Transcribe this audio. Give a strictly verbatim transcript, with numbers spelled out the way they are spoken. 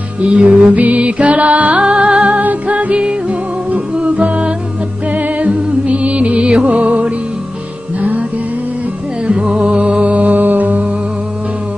指から鍵を奪って海に放り投げても。